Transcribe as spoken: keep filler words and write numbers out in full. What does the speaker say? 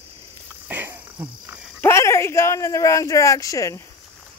Butter, you're going in the wrong direction.